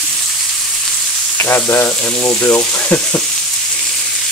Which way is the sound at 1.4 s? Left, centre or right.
Left.